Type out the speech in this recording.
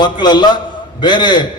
ಮಕ್ಕಳಲ್ಲ, ಬೇರೆ.